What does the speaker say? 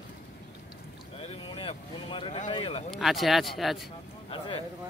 ଅଛି, ଅଛି, ଅଛି।